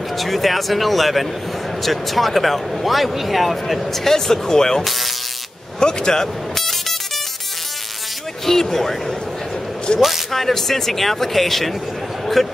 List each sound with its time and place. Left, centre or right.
0.2 s speech: centre
3.8 s speech: centre
4.8 s speech: centre
5.8 s speech: left
6.2 s music: centre
8.6 s speech: centre
9.9 s speech: centre
10.3 s speech: centre